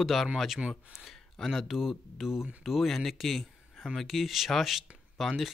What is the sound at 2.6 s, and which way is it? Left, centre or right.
Speech, centre.